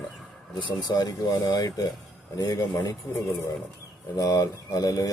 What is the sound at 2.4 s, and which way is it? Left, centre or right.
Speech, left.